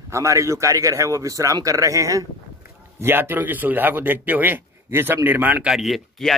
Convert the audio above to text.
हमारे जो कारीगर हैं वो विश्राम कर रहे हैं। यात्रियों की सुविधा को देखते हुए ये सब निर्माण कार्य किया।